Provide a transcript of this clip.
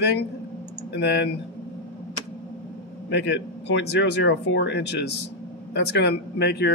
And then make it 0.004 inches. That's going to make your